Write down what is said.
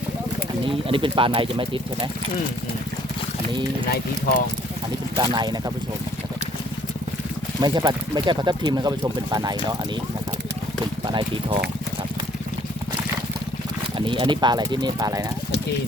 อันนี้เป็นปลาในจะไหมทิศใช่ไหม อืม อันนี้ ในสีทอง อันนี้เป็นปลาในนะครับผู้ชมนะครับไม่ใช่ปลาทับทิมนะครับผู้ชมเป็นปลาในเนาะอันนี้นะครับ เป็นปลาในสีทองนะครับ อันนี้ปลาอะไรที่นี่ปลาอะไรนะ ปลาจีน